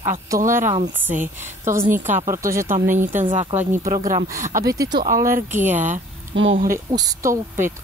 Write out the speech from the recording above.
A toleranci. To vzniká, protože tam není ten základní program, aby tyto alergie mohly ustoupit.